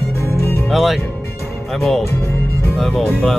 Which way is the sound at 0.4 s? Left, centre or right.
Left.